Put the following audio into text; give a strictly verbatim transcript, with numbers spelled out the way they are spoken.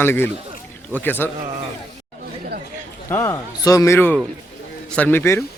నాలుగు వేలు. Okay sir. So మీరు సార్, మీ పేరు?